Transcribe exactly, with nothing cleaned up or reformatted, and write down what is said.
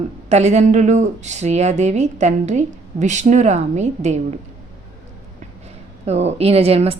తల్లిదండ్రులు శ్రీయాదేవి, తండ్రి విష్ణురామి దేవుడు. సో ఈయన జన్మ.